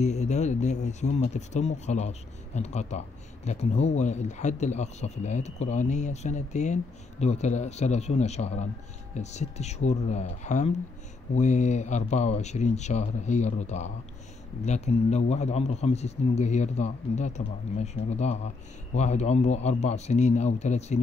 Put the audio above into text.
ده يوم ما تفطمه خلاص انقطع. لكن هو الحد الأقصى في الآيات القرآنية سنتين، اللي هو 30 شهرا، 6 شهور حمل و24 شهر هي الرضاعة. لكن لو واحد عمره 5 سنين وجه يرضع، لا طبعا مش رضاعة. واحد عمره 4 سنين أو 3 سنين.